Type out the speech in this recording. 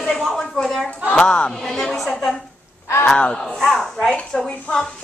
They want one for their mom. And then we sent them out. Out, right? So we pump.